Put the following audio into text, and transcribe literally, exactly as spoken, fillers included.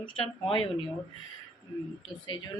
অনুষ্ঠান হয়ও নি ওর। তো সেই জন্য।